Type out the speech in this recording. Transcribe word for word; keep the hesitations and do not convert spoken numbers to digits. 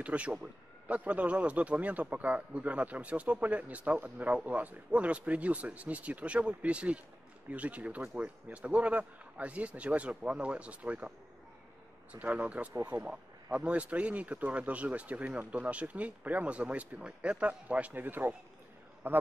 Трущобы. Так продолжалось до того момента, пока губернатором Севастополя не стал адмирал Лазарев. Он распорядился снести трущобы, переселить их жителей в другое место города, а здесь началась уже плановая застройка центрального городского холма. Одно из строений, которое дожило с тех времен до наших дней, прямо за моей спиной, это башня ветров. Она